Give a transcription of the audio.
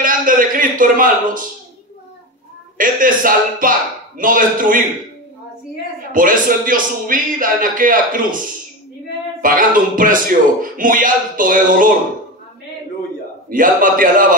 Grande de Cristo, hermanos, es de salvar, no destruir. Por eso Él dio su vida en aquella cruz, pagando un precio muy alto de dolor. Mi alma te alaba.